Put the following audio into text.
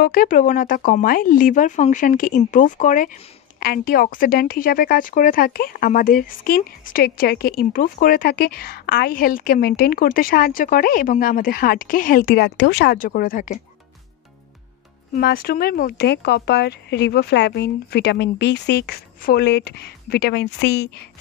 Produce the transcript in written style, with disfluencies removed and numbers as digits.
স্ট্রোকের প্রবণতা কমায়, লিভার ফাংশনকে ইমপ্রুভ করে, অ্যান্টিঅক্সিডেন্ট হিসাবে কাজ করে থাকে, আমাদের স্কিন স্ট্রাকচারকে ইমপ্রুভ করে থাকে, আই হেলথকে মেনটেন করতে সাহায্য করে এবং আমাদের হার্টকে হেলদি রাখতেও সাহায্য করে থাকে। মাশরুমের মধ্যে copper, riboflavin, vitamin B6, folate, vitamin C,